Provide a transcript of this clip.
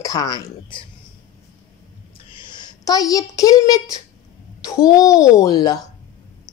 Kind. طيب كلمة tall.